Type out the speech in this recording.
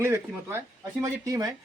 व्यक्तिमत्व आहे. अशी माझी टीम आहे.